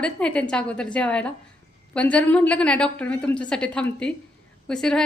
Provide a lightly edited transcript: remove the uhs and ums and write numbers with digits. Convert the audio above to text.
आवडत नाही त्यांच्या अगोदर जेवायला, पण जर म्हटलं का नाही डॉक्टर मी तुमच्यासाठी थांबते, उशीर.